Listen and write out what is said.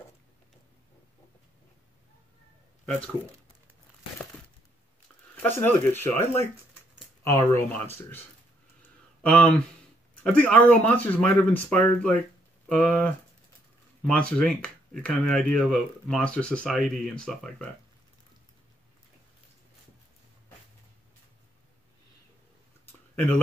That's cool. That's another good show. I liked Our Real Monsters. I think Our Real Monsters might have inspired, like, Monsters, Inc. The kind of the idea of a monster society and stuff like that. And the